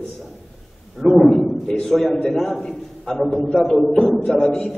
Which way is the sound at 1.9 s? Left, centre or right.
Centre.